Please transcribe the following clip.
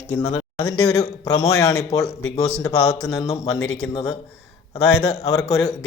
അതിന്റെ ഒരു പ്രൊമോയാണിപ്പോൾ ബിഗ് ബോസിന്റെ ഭാഗത്തു നിന്നും വന്നിരിക്കുന്നത്. അതായത് അവർക്കൊരു